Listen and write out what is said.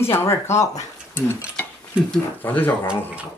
香味儿可好了。嗯，咱这小房子可好。